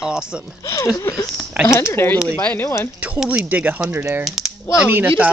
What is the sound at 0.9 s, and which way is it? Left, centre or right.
Speech, left.